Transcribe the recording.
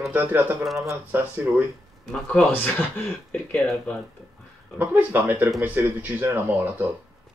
Non te l'ha tirata per non ammazzarsi lui. Ma cosa? Perché l'ha fatto? Ma come si fa a mettere come serie di uccisione la Molotov?